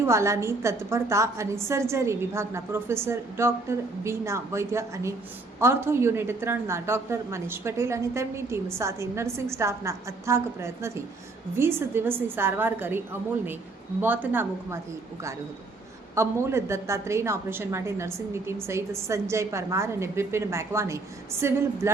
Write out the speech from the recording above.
વાલાની તત્પરતા અને સર્જરી વિભાગના પ્રોફેસર ડોક્ટર બીના વૈદ્ય અને ortho unit 3ના doctor Manish Patel અને તેમની ટીમ સાથે નર્સિંગ સ્ટાફના અથાગ પ્રયત્નથી 20 દિવસની સારવાર કરી અમોલને મોતના મુખમાંથી ઉગાર્યો હતો. અમોલ દત્તાત્રેયના ઓપરેશન માટે નર્સિંગની ટીમ સહિત સંજય પરમાર અને બિપિન મેકવાને સિવિલ બ્લડ.